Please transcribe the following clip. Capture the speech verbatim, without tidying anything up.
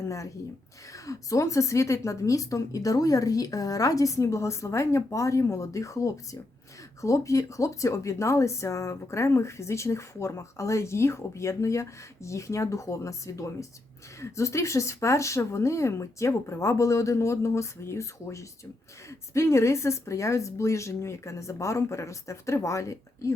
Енергії. Сонце світить над містом і дарує рі- е, радісні благословення парі молодих хлопців. Хлопці, хлопці об'єдналися в окремих фізичних формах, але їх об'єднує їхня духовна свідомість. Зустрівшись вперше, вони миттєво привабили один одного своєю схожістю. Спільні риси сприяють зближенню, яке незабаром переросте в тривалі і